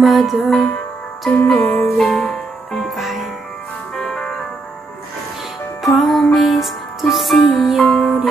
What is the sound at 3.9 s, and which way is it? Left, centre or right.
Music, centre.